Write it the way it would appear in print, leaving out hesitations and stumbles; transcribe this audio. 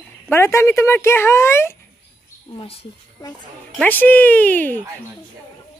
বলো তো আমি তোমার কে হয়? মাসি। মাসি।